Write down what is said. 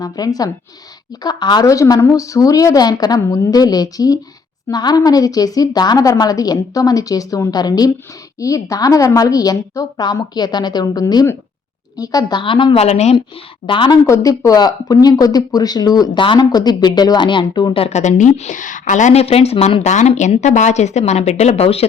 Friends, ఇక ఆ రోజు మనము సూర్యోదయానికన్నా ముందే లేచి స్నానం అనేది చేసి దాన ధర్మాలు అనేది ఎంతోమంది చేస్తూ ఉంటారండి. ఈ దాన ధర్మాలకి ఎంతో ప్రాముఖ్యత అనేది ఉంటుంది. ఇక దానం వలనే, దానం కొద్ది పుణ్యం కొద్ది పురుషులు, దానం కొద్ది బిడ్డలు అని అంటూ ఉంటారు కదండి. అలానే ఫ్రెండ్స్, మనం దానం ఎంత బాగా చేస్తే మన బిడ్డల భవిష్యత్తు.